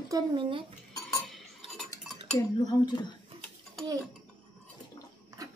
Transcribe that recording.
10 minutes. 10 lu hang chu da. Yeah.